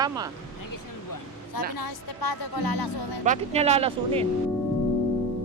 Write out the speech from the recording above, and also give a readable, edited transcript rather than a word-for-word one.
Tama. Isang buwan. Sabi ng stepfather ko, lalasunin. Bakit niya lalasunin?